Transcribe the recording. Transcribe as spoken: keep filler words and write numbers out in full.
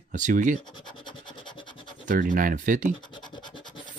Let's see what we get. thirty-nine and fifty.